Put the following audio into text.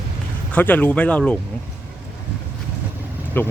เขาจะรู้ไหมเราหลง